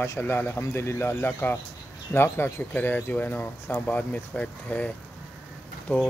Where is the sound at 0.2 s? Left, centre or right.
Left.